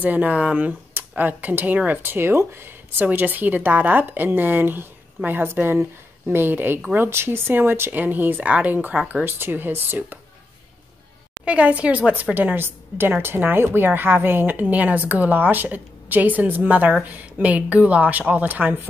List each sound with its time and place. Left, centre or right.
0.0 s a woman's voice: right
3.0 s a woman's voice: right
11.4 s a woman's voice: right
12.6 s a woman's voice: right